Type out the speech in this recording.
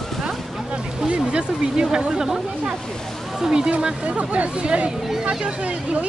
啊？你这是 video 还是什么？是 video 吗？它就是有。